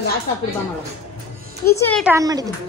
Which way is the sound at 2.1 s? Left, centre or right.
Centre.